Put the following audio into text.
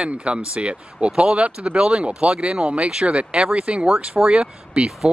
Come see it. We'll pull it up to the building, we'll plug it in, we'll make sure that everything works for you before.